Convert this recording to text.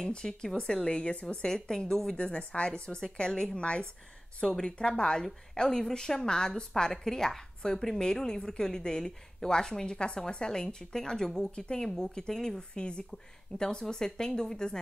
Que você leia, se você tem dúvidas nessa área, se você quer ler mais sobre trabalho, é o livro Chamados para Criar. Foi o primeiro livro que eu li dele, eu acho uma indicação excelente. Tem audiobook, tem e-book, tem livro físico, então se você tem dúvidas nessa